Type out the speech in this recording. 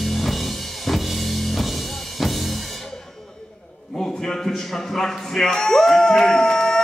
Multietnička trakcija i.